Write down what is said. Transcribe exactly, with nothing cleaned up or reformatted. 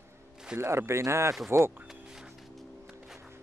في الأربعينات وفوق.